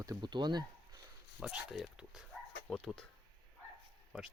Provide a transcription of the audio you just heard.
Бутони. Бачите, як тут. Отут. Бачите.